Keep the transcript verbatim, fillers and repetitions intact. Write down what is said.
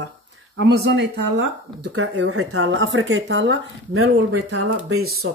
Amazon ay taallaa, dukaan waxay taallaa, Africay taallaa, meel walbay taallaa base soap.